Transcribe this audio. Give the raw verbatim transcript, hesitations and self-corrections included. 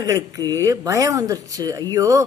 பயம் வந்துருச்சு. ஐயோ.